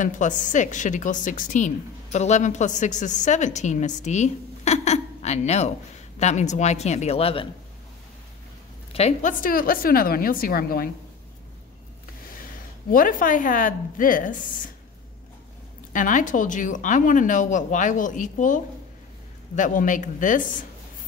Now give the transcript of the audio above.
Plus 6 should equal 16. But 11 plus 6 is 17, Miss D. I know. That means y can't be 11. Okay, let's do another one. You'll see where I'm going. What if I had this, and I told you I want to know what y will equal that will make this